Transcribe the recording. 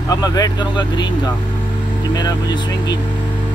अब मैं वेट करूँगा ग्रीन का कि मेरा मुझे स्विंग की।